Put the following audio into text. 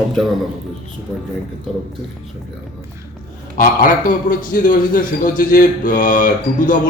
সব জানানো হবে, সুপার জয়েন্টের তরফ থেকে সব জানানো হবে। আর আরেকটা ব্যাপার হচ্ছে যে দেবাশিস, সেটা হচ্ছে যে টুটুদা।